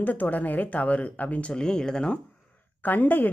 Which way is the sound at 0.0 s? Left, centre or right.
Left.